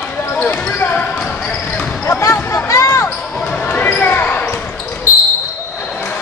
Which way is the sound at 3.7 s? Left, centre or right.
Left.